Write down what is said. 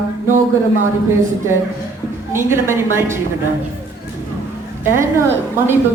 நோக்கிற மாதிரி பேசிட்டேன். நீங்களும் மாதிரி மாறிச்சிருக்கடா. ஏன்னா மன்னிப்பு.